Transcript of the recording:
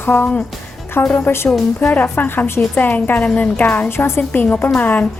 ข้อง เข้าร่วมประชุมเพื่อรับฟังคำชี้แจงการดำเนินการช่วงสิ้นปีงบประมาณ